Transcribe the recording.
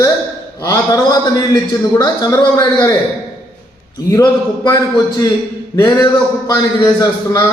ఆ తర్వాత నీళ్లు ఇచ్చింది కూడా చంద్రబాబు నాయుడు గారే. ఈరోజు కుప్పానికి వచ్చి నేనేదో కుప్పానికి చేసేస్తున్నా.